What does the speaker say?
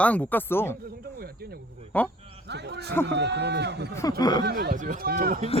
나랑 못 갔어. 이영표 송정국이 안 뛰었냐고 그거. 어? 저거 힘들어 그만해. 저거 힘들다 지금. 저거 힘들어.